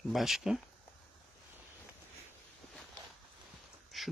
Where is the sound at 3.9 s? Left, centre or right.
Centre.